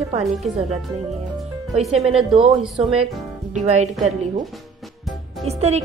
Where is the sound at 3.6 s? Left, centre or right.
Right.